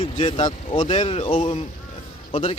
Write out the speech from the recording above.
যে ওদের।